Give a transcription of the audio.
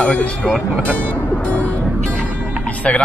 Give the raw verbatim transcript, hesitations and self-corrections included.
O'zi. Instagram.